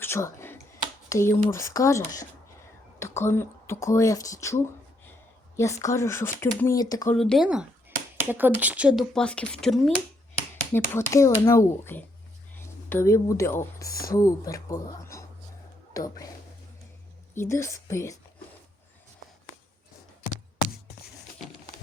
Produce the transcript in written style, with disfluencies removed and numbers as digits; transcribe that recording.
Якщо ти йому розкажеш, то коли я втічу, я скажу, що в тюрмі є така людина, яка ще до Пасхи в тюрмі не платила налоги. Тобі буде супер погано. Добре. Іди спи.